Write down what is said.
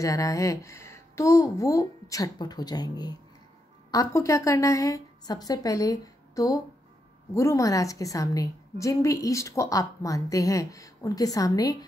जा रहा है, तो वो छटपट हो जाएंगे। आपको क्या करना है, सबसे पहले तो गुरु महाराज के सामने, जिन भी इष्ट को आप मानते हैं उनके सामने।